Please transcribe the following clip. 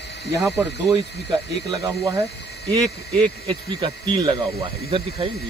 यहाँ पर 2 HP का एक लगा हुआ है, एक एक HP का 3 लगा हुआ है। इधर दिखाइए जी।